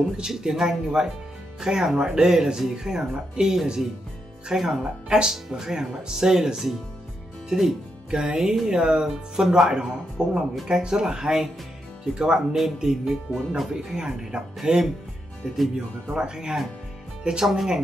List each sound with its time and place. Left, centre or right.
0.2 s speech: centre
17.5 s speech: centre